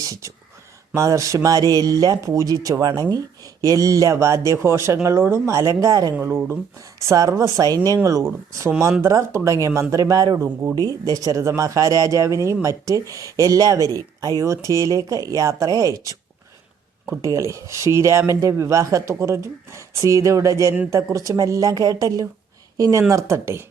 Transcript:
മഹർഷിമാരെ എല്ലാം പൂജിച്ചു വണങ്ങി എല്ലാ വാദ്യഘോഷങ്ങളോടും അലങ്കാരങ്ങളോടും സർവ്വസൈന്യങ്ങളോടും സുമന്ത്രർ തുടങ്ങിയ മന്ത്രിമാരോടും കൂടി ദശരഥ മഹാരാജാവിനെയും മറ്റ് എല്ലാവരെയും അയോധ്യയിലേക്ക് യാത്രയയച്ചു. കുട്ടികളെ, ശ്രീരാമന്റെ വിവാഹത്തെക്കുറിച്ചും സീതയുടെ ജനനത്തെക്കുറിച്ചുമെല്ലാം കേട്ടല്ലോ. ഇനി നിർത്തട്ടെ.